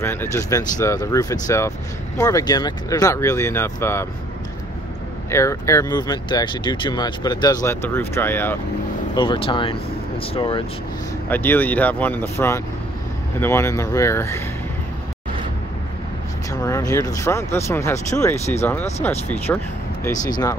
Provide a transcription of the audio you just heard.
Vent. It just vents the roof itself. More of a gimmick. There's not really enough air movement to actually do too much, but it does let the roof dry out over time in storage. Ideally, you'd have one in the front and the one in the rear. Come around here to the front. This one has two ACs on it. That's a nice feature. AC's not